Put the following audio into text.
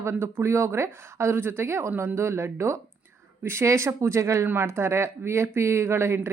ಒಂದು ಪುಳಿಯೋಗರೆ, ಅದ್ರ ಜೊತೆಗೆ ಒಂದೊಂದು ಲಡ್ಡು. ವಿಶೇಷ ಪೂಜೆಗಳನ್ನ ಮಾಡ್ತಾರೆ. VIPಗಳ ಎಂಟ್ರಿ.